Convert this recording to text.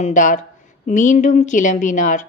கொண்டார். மீண்டும் கிளம்பினார்.